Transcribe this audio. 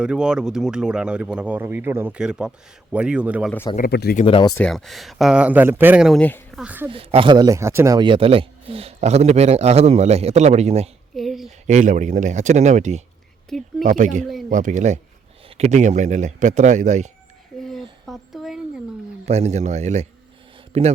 ഒരുപാട് ബുദ്ധിമുട്ടിലൂടെയാണ് അവർ പോകുന്നത്. അപ്പോൾ അവരുടെ വീട്ടിലൂടെ നമുക്ക് കയറിപ്പോകാം. വഴിയൊന്നുമില്ല, വളരെ സങ്കടപ്പെട്ടിരിക്കുന്ന ഒരു അവസ്ഥയാണ്. എന്തായാലും പേരെങ്ങനെ കുഞ്ഞേ? അഹദ് അല്ലേ? അച്ഛനാ വയ്യാത്തല്ലേ? അഹദിന്റെ പേര് അഹദ് എന്നല്ലേ? എത്രയാണ് പഠിക്കുന്നത്? ഏഴിലാണ് പഠിക്കുന്നത് അല്ലേ? അച്ഛൻ എന്നാ പറ്റി? വാപ്പയ്ക്ക് അല്ലേ? കിഡ്നി കംപ്ലൈൻറ്റ് അല്ലേ? ഇപ്പം എത്ര ഇതായി? 10-15 എണ്ണം. 15 എണ്ണമായി അല്ലേ? പിന്നെ.